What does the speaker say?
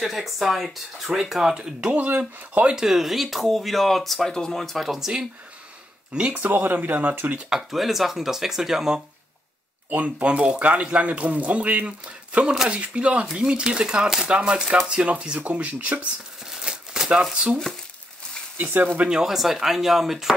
Textzeit, Trade Card Dose. Heute Retro wieder 2009, 2010. Nächste Woche dann wieder natürlich aktuelle Sachen, das wechselt ja immer. Und wollen wir auch gar nicht lange drum rumreden. 35 Spieler, limitierte Karte. Damals gab es hier noch diese komischen Chips dazu. Ich selber bin ja auch erst seit einem Jahr mit